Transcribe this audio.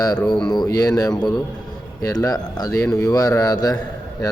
Room ಏನೆಂಬುದು ಎಲ್ಲ ಅದೇನು ವಿವರ ಅದ.